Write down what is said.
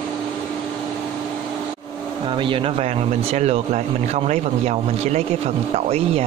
Bây giờ nó vàng rồi mình sẽ lược lại, mình không lấy phần dầu, mình chỉ lấy cái phần tỏi và.